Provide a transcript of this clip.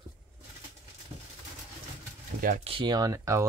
We got Keon